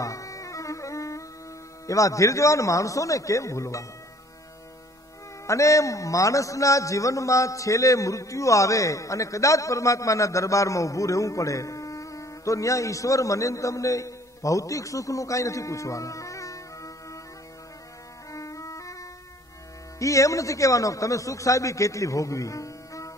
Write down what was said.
એવા ધીરજવાન માણસોને કેમ ભૂલવા? અને માણસના જીવનમાં છેલ્લે મૃત્યુ આવે અને કદાચ પરમાત્માના દરબારમાં ઊભું રહેવું પડે તો ત્યાં ઈશ્વર મને તમને ભૌતિક સુખનું કાંઈ નથી પૂછવાનું. એ એમ નથી કહેવાનું તમે સુખ સાહેબી કેટલી ભોગવી.